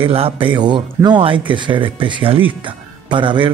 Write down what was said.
La peor. No hay que ser especialista para ver.